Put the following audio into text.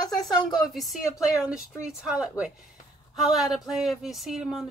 How's that song go? If you see a player on the streets, holla. Wait, holla at a player if you see him on the